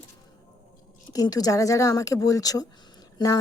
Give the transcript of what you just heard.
কিন্তু যারা যারা আমাকে বলছো না।